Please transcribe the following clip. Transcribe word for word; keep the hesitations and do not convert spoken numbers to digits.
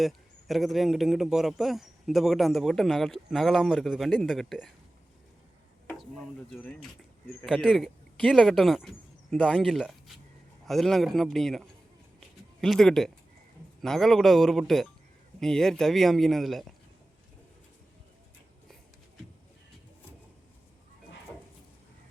இறக்கத்துலேயே இங்கிட்டும் இங்கிட்டும் போகிறப்ப இந்த பக்கட்டும் அந்த பக்கட்டும் நகல் நகலாமல் இருக்கிறதுக்காண்டி இந்த கட்டு. சும்மா மட்டும் வச்சு வரேன். இது கட்டியிருக்கு. கீழே கட்டணும் இந்த ஆங்கிளில். அதெல்லாம் கட்டணும் அப்படிங்கிறோம். இழுத்துக்கிட்டு நகலக்கூடாது ஒரு புட்டு. நீ ஏறி தவி காமிக்கணும் அதில்.